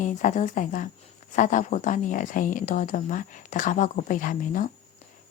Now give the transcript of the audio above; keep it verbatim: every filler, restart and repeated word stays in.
စားသောက်ဆိုင်ကစားသောက်ဖို့သွားနေတဲ့အချိန်အတော်အတွင်းမှာတံခါးပေါက်ကိုပိတ်ထားမယ်နော်။